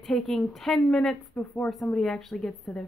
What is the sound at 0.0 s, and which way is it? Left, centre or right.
Speech, centre.